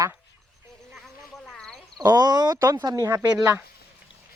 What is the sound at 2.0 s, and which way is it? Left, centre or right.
Speech, right.